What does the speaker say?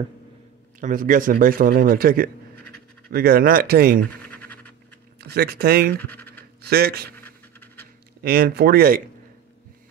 I'm just guessing based on the name of the ticket. We got a 19, 16, 6, and 48.